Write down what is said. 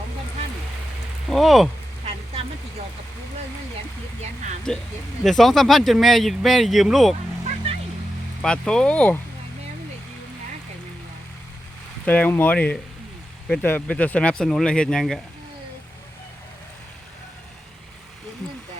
2-3 พัน โอ้ ขันตามมันสิหยอดกระปุกเลย เงินเหรียญ 10 เหรียญ 5 มันเก็บ ได้ 2-3 พันจนแม่ยืมลูก ปาดโธ่ แม่มันเลยยืมนะ แกยังว่า แสดงว่าหมอนี่เป็นแต่สนับสนุนและเฮ็ดหยังกะ เออ เก็บเงินแต่